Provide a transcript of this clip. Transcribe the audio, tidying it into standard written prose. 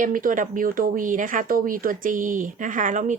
M มีตัว W ตัว V นะคะ ตัว V ตัว G นะคะแล้วมี